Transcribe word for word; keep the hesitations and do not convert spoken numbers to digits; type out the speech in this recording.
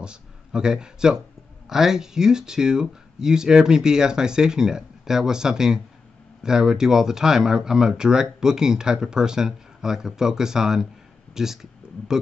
Okay, so I used to use Airbnb as my safety net. That was something that I would do all the time. I, I'm a direct booking type of person. I like to focus on just booking.